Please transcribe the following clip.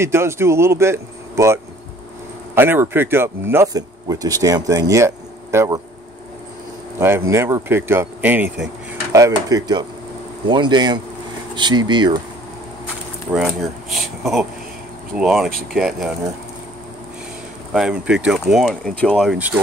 It does do a little bit, but I never picked up nothing with this damn thing yet, ever. I have never picked up anything. I haven't picked up one damn CBer around here. So there's a little Onyx the cat down here. I haven't picked up one until I installed.